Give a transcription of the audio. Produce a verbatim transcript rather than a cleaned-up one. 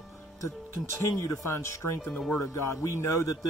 to continue to find strength in the Word of God. We know that this